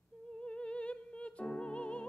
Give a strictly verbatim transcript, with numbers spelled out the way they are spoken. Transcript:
Im